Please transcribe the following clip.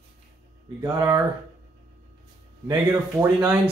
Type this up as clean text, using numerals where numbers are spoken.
We got our negative 49